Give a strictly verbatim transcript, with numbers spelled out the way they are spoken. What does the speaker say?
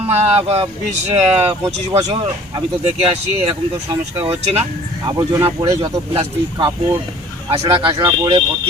বিশ পঁচিশ বছর আমি তো দেখে আসছি, এরকম তো সংস্কার হচ্ছে না। আবর্জনা পড়ে, যত প্লাস্টিক, কাপড়, আছড়া কাছড়া পড়ে ভর্তি।